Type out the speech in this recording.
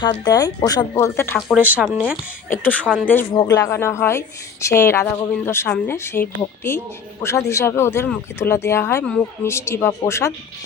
দেয়। প্রসাদ বলতে ঠাকুরের সামনে একটু সন্দেশ ভোগ লাগানো হয় সেই রাধা গোবিন্দর সামনে, সেই ভোগটি প্রসাদ হিসাবে ওদের মুখে তোলা দেওয়া হয়, মুখ মিষ্টি বা প্রসাদ।